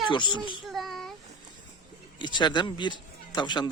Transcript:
Yapıyorsunuz. İçeriden bir tavşan.